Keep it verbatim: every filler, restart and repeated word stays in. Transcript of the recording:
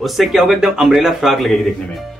उससे क्या होगा, एकदम अम्ब्रेला फ्रॉक लगेगी देखने में।